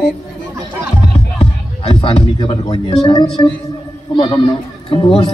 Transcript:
Ara fa una mica vergonya, saps? Home, com no? Què em vols?